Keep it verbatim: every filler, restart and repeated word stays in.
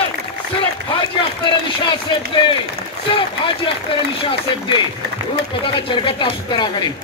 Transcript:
صرف حاجي اختر علي شاه صاحب دی، صرف حاجي اختر علي شاه صاحب دی. وروڼو، په دغه جرګه تاسو ته راغلی.